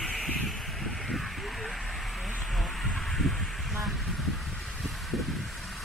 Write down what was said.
มา